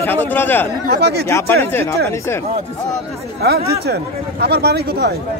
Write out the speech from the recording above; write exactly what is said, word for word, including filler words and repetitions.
সাতাত্তর হাজার। আপা নিচ্ছেন? আপা নিচ্ছেন? হ্যাঁ, জিতছেন। আবার বাড়ি কোথায়?